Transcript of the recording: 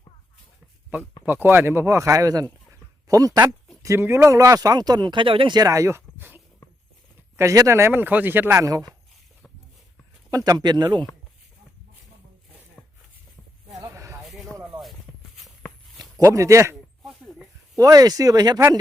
ปลาค่อนี่บ่พอขายว่าซั่น ผมตัดถิ่มอยู่ร่องรอสองต้น เขาเจ้ายังเสียดายอยู่ ก็สิเฮ็ดจั่งใดมันเขาสิเฮ็ดร้านเขา มันจำเป็นนะลุง แม่เราก็ขายได้โลละ 100 กบนี่เตี้ย พอซื้อดิ โอ้ย ซื้อไปเฮ็ดพันธุ์